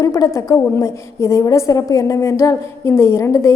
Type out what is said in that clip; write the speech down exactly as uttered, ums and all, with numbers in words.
குறிப்பிடத்தக்க உண்மை. இதைவிட சிறப்பு என்னவென்றால் இந்த இரண்டு.